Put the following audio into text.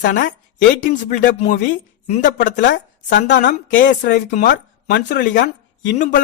ஆன 18 build up movie. இந்த படத்துல Santhanam, KS Ravikumar, Mansoor Ali Khan இன்னும் பல.